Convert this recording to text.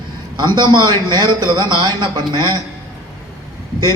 அந்த மாதிரி நேரத்தில் தான் நான் என்ன பண்ணேன்,